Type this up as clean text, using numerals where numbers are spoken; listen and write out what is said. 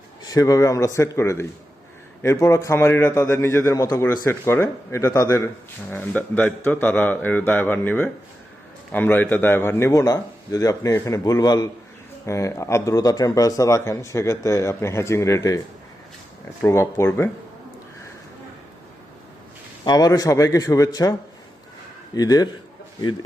সেভাবে আমরা সেট করে দিই। এরপরও খামারিরা তাদের নিজেদের মতো করে সেট করে, এটা তাদের দায়িত্ব, তারা এর দায়ভার নেবে। আমরা এটা দায়ভার নেব না। যদি আপনি এখানে ভুলভাল আর্দ্রতা টেম্পারেচার রাখেন, সেক্ষেত্রে আপনি হ্যাচিং রেটে প্রভাব পড়বে। আবারও সবাইকে শুভেচ্ছা ঈদের। ঈদ।